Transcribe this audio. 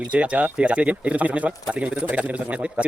আচ্ছা ঠিক আছে।